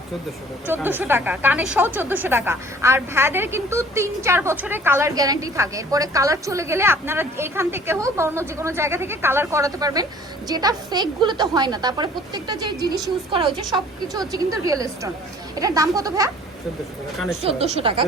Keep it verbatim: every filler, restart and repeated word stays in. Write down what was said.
চোদ্দশো টাকা। চোদ্দশো টাকা, কানের সহ চোদ্দশো টাকা। আর ভ্যাদের কিন্তু তিন চার বছরের কালার গ্যারান্টি থাকে। এরপরে কালার চলে গেলে আপনারা এখান থেকে হোক বা অন্য যে কোনো জায়গা থেকে কালার করাতে পারবেন, যেটা ফেক গুলোতে হয় না। তারপরে প্রত্যেকটা যে জিনিস ইউজ করা হয়েছে সব কিছু হচ্ছে কিন্তু রিয়েল স্টোন। এটার দাম কত ভাইয়া? চোদ্দশো টাকা, কানের সহ। চোদ্দশো টাকা।